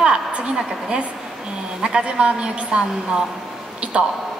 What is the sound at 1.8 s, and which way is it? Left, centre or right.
Speech, right.